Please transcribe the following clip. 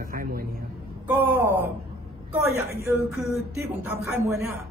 ค่ายมวยนี้ครับ ก็อยากคือที่ผมทำค่ายมวยเนี่ย